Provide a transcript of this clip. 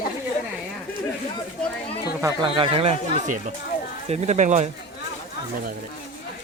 สุขภาพร่างกายแข็งแรง มีเศษบ่ เศษมีแต่แบงค์ร้อย ไม่ไรกันเลย